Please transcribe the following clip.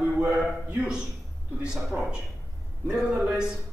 We were used to this approach. Nevertheless,